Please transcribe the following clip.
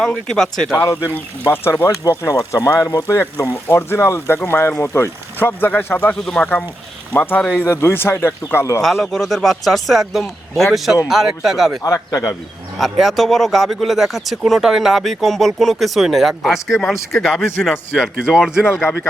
সঙ্গে কি বাচ্চা এটা? 12 দিন বাচ্চার বয়স, বকনা বাচ্চা, মায়ের মতোই একদম অরিজিনাল। দেখো মায়ের মতোই সব জায়গায় সাদা, শুধু মাথার এই যে দুই সাইড একটু কালো আছে। ভালো গরুদের বাচ্চা আসছে একদম ভবিষ্যৎ একদম আর একটা গাবে। আর একটা গাবি। আর এত বড় গাবিগুলো দেখাচ্ছে, কোনোটারই নাভি কম্বল কোনো কিছুই নেই একদম। আজকে মানুষকে গাভী চিনাচ্ছি আর কি, যে অরিজিনাল গাভী।